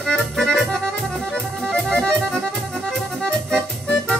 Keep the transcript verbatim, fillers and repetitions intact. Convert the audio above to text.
(no speech)